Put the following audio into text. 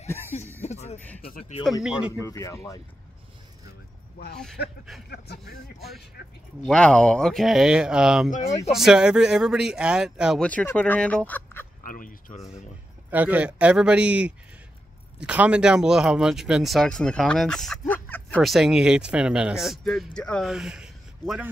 That's like the only part of the movie I liked. Really. Wow. That's very harsh. Wow. Okay. So everybody at what's your Twitter handle? I don't use Twitter anymore. Okay. Good. Everybody, comment down below how much Ben sucks in the comments for saying he hates Phantom Menace. Yeah, let him.